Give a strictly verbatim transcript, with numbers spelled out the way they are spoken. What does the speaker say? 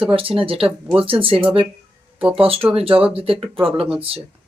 পারছি না, যেটা বলছেন সেভাবে স্পষ্টভাবে জবাব দিতে একটু প্রবলেম হচ্ছে।